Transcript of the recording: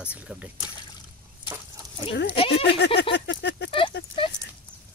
སིལ་ཀབ་ཌེ།